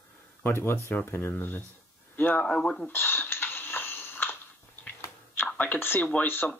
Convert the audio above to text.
What's your opinion on this? Yeah, I wouldn't. I could see why some